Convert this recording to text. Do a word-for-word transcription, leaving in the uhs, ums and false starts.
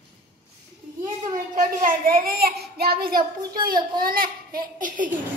ये तो मेरी छोटी बहन है, जब इसे पूछो ये कौन है।